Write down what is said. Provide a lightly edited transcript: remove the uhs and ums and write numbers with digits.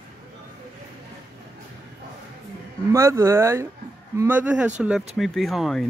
Mother has left me behind.